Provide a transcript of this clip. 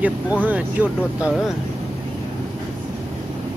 Ncej puab cuaj dua taws.